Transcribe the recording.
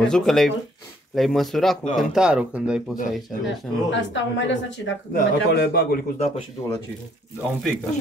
Văzut că le-ai măsurat cu cântarul când ai pus aici. Da. Asta o mai lăsat și dacă Da, acolo e bagul cu de apă și două la ce. Da, un pic, așa.